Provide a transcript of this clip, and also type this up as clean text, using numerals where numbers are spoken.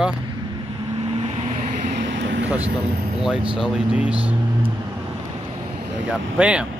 Custom lights, LEDs. We got bam!